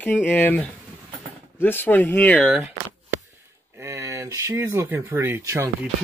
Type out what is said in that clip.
Looking in this one here, and she's looking pretty chunky too.